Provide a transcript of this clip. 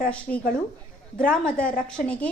ಶ್ರೀಗಳು ಗ್ರಾಮದ ರಕ್ಷಣೆಗೆ.